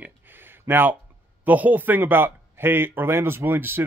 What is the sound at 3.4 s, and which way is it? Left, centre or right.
Speech, right.